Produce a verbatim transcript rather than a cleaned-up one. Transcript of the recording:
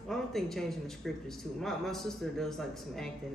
I don't think changing the script is too. My my sister does like some acting.